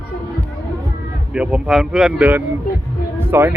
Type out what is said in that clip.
เดี๋ยวผมพาเพื่อนๆเดิน ซอย